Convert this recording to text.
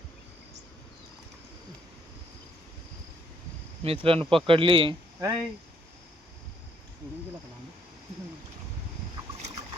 मित्रांनो, पकडली. सोडून गेला का लांब?